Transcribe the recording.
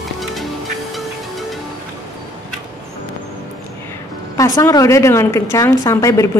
Pasang roda dengan kencang sampai berbunyi.